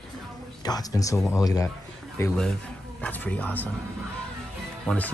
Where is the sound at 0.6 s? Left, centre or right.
Centre.